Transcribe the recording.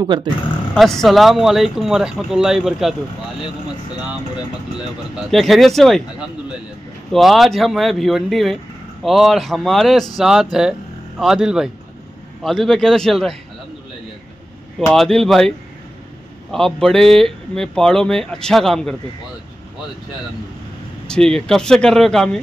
करते हैं। अस्सलाम वालेकुम वरहमतुल्लाहि वबरकातुहू। वालेकुम अस्सलाम वरहमतुल्लाहि वबरकातुहू। क्या खैरियत से भाई? अल्हम्दुलिल्लाह। तो आज हम हैं भिवंडी में और हमारे साथ है आदिल भाई। आदिल भाई कैसा चल रहा है? अल्हम्दुलिल्लाह। तो आदिल भाई आप बड़े में पहाड़ों में अच्छा काम करते हैं। बहुत अच्छा, बहुत अच्छा है अल्हम्दुलिल्लाह। ठीक है, कब से कर रहे हो काम ये?